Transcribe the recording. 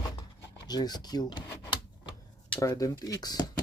G-Skill Trident X.